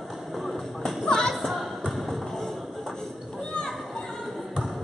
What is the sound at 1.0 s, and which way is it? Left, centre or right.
Music, centre.